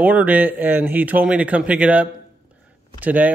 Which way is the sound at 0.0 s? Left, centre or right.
Centre.